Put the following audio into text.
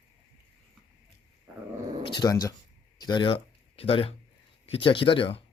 귀티도 앉아. 기다려. 기다려. 귀티야, 기다려.